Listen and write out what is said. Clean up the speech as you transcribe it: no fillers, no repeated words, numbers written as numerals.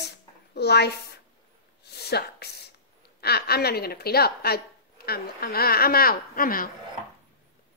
Life sucks. I'm not even gonna clean up. I'm out. I'm out.